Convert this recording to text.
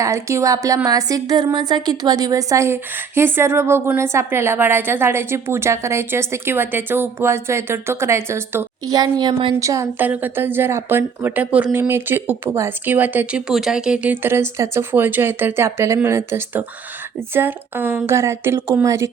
किंवा आपला मासिक धर्माचा कितवा दिवस आहे हे सर्व बघूनच आपल्याला वडाच्या झाडाची पूजा करायची असते किंवा त्याचा उपवास जो आहे तर तो करायचा असतो. या नियमांच्या अंतर्गतच जर आपण वटपौर्णिमेचे उपवास किंवा त्याची पूजा केली तरच त्याचं फळ जे आहे तर ते आपल्याला मिळत असतं. जर घरातील कुमारी.